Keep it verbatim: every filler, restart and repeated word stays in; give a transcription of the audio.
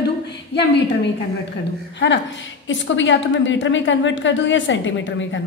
दूँ या मीटर में ही कन्वर्ट कर दूँ, है ना। इसको भी या तो मैं मीटर में कन्वर्ट कर दूँ या सेंटीमीटर में कन्वर्ट।